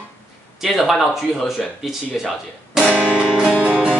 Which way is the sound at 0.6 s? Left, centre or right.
Centre.